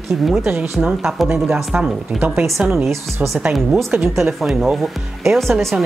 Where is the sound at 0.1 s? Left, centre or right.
Centre.